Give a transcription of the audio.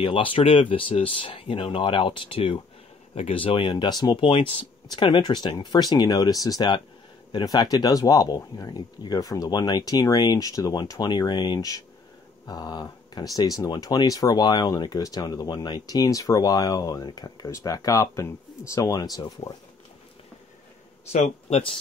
Illustrative. This is, you know, not out to a gazillion decimal points. It's kind of interesting. First thing you notice is that in fact it does wobble. You know, you go from the 119 range to the 120 range, kind of stays in the 120s for a while, and then it goes down to the 119s for a while, and then it kind of goes back up, and so on and so forth. So let's